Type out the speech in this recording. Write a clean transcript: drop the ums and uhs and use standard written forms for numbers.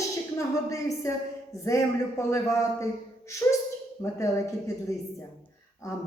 Дощик нагодився землю поливати, шусть метелики під листя. А